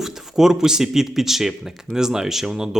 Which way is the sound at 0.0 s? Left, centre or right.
Centre.